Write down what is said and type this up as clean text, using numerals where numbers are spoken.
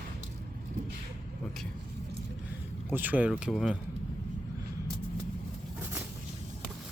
이렇게 고추가 이렇게 보면.